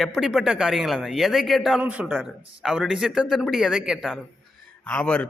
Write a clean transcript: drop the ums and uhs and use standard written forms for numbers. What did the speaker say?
எப்படிப்பட்ட காரியங்களாக இருந்தால் எதை கேட்டாலும் சொல்றாரு, அவருடைய சித்தத்தின்படி எதை கேட்டாலும் அவர்.